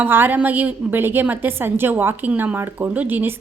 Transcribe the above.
ನಾವು ಆರಾಮಾಗಿ ಬೆಳಿಗ್ಗೆ ಮತ್ತು ಸಂಜೆ ವಾಕಿಂಗ್ನ ಮಾಡಿಕೊಂಡು.